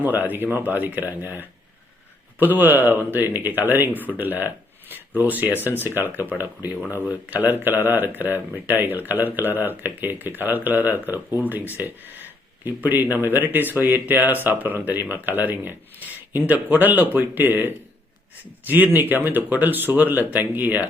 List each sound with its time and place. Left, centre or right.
0.0 s speech: right
5.5 s speech: left
5.7 s speech: right
12.6 s speech: right